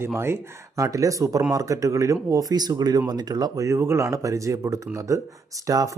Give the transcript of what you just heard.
ആദ്യമായി നാട്ടിലെ സൂപ്പർ മാർക്കറ്റുകളിലും ഓഫീസുകളിലും വന്നിട്ടുള്ള ഒഴിവുകളാണ് പരിചയപ്പെടുത്തുന്നത്. സ്റ്റാഫ്.